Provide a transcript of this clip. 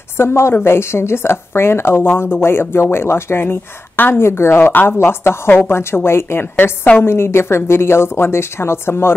some motivation, just a friend along the way of your weight loss journey, I'm your girl. I've lost a whole bunch of weight and there's so many different videos on this channel to motivate.